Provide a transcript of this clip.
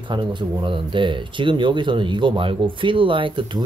하는 것을 원하던데 지금 여기서는 이거 말고 feel like.